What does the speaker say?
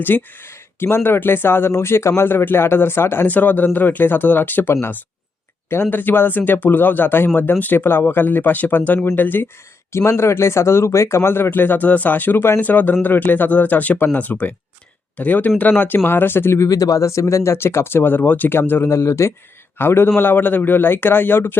किमान दर भेटले 6900, कमाल दर भेटले 8060 आणि सर्वात दर भेटले 7850. त्यानंतरची बाजार समिती पुलगाव, जात आहे मध्यम स्टेपल आवक आलेली 555 क्विंटलची. किमान दर भेटले 7000 रुपये, कमाल दर भेटले 7600 रुपये आणि सर्वात दर भेटले 7450 रुपये. तर हे होते मित्रांनो आजचे महाराष्ट्रातील विविध बाजार समित्यांचे आजचे कापसे बाजारभाव, जे की आमच्यावरून आलेले होते. हा व्हिडिओ तुम्हाला आवडला तर व्हिडिओ लाईक करा. युट्यूब.